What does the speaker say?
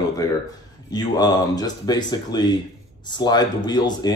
There. You just basically slide the wheels in.